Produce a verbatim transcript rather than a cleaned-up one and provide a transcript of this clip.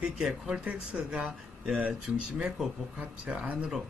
그렇게 cortex가 중심에코 복합체 안으로.